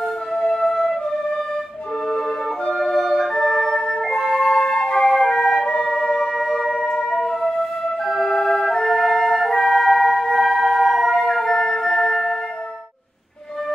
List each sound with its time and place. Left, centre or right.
0.0 s flute: centre
2.2 s music: left
2.8 s flute: centre
6.3 s music: centre
7.0 s flute: centre
9.0 s music: centre
9.6 s music: centre